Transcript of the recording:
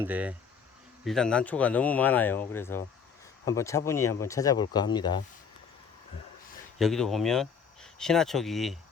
근데 일단 난초가 너무 많아요. 그래서 한번 차분히 한번 찾아볼까 합니다. 여기도 보면 신화촉이.